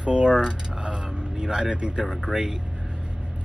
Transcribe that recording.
Before, you know, I didn't think they were great.